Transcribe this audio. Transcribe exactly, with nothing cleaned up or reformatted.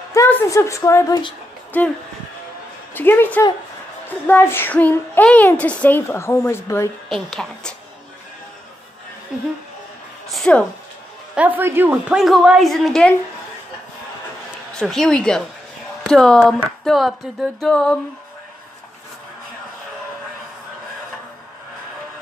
Thousand subscribers to, to get me to live stream and to save a homeless bird and cat. Mm-hmm. So, without further ado, we're playing Horizon again. So here we go. Dum, dum, da, da, dum.